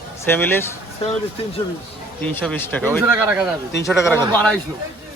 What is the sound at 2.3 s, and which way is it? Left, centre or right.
A man's voice, centre.